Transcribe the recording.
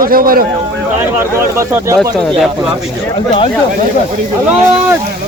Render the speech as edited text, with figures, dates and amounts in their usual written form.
ત્રણ વાર ગોળ 253. 253.